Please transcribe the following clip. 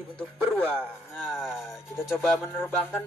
Bentuk beruang. Nah, kita coba menerbangkan.